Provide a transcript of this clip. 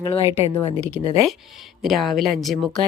നിങ്ങളുമായിട്ടാണ് ഇന്ന് വന്നിരിക്കുന്നത്. ഇന്ന് രാവിലെ 5:45.